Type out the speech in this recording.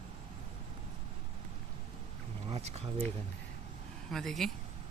মাছ খাবে এখানে। দেখি।